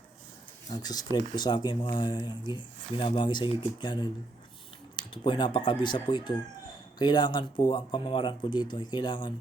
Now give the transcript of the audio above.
Nag-subscribe po sa aking mga binabahagi sa YouTube channel. Ito po ay napakabisa po ito. Kailangan po ang pamamaraan po dito ay kailangan.